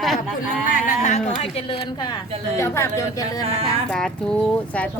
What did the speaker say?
ขอบคุณมากๆนะคะ ขอให้เจริญค่ะ เจ้าภาพจงเจริญนะคะ สาธุสาธุ